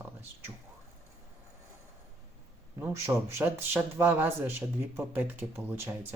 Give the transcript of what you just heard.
Чух. Ну що, ще два рази, ще дві попытки, получається.